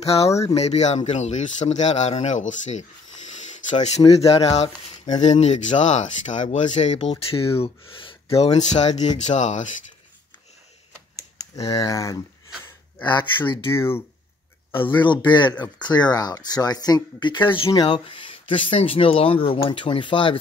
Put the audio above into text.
power. Maybe I'm going to lose some of that. I don't know. We'll see. So I smoothed that out. And then the exhaust. I was able to go inside the exhaust and actually do a little bit of clear out. So I think because, you know, this thing's no longer a 125.